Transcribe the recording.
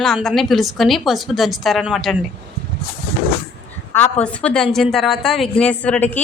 అందరినీ పిలుచుకొని పసుపు దంచుతారనమాట అండి. ఆ పసుపు దంచిన తర్వాత విఘ్నేశ్వరుడికి.